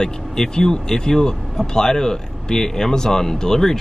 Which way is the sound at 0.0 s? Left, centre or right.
Left.